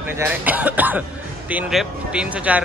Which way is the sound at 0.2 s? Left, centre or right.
Centre.